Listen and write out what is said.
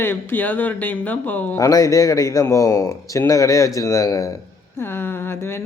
எப்பயாவது ஒரு டைம் தான் போவோம். ஆனால் இதே கடைக்கு தான் போவோம். சின்ன கடையாக வச்சுருந்தாங்க. அது வேணா.